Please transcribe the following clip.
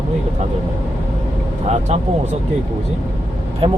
뭐 이거 다들 뭐 다 짬뽕으로 섞여 있고, 그지?